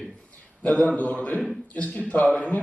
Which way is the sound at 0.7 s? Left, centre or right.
Left.